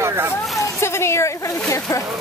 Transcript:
Tiffany, you're right in front of the camera.